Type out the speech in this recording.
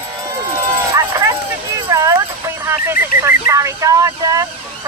At Preston New Road, we've had visits from Barry Gardner,